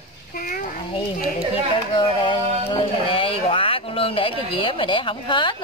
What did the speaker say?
Đây, được như cái đây, lương này quả con Lương để cái dĩa mà để không hết.